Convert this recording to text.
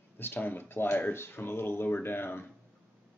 This time with pliers from a little lower down.